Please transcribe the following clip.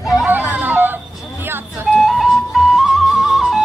La piață.